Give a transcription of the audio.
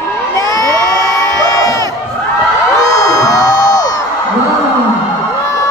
네!